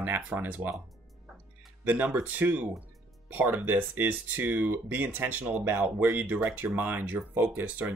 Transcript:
On that front as well. The number two part of this is to be intentional about where you direct your mind, your focus during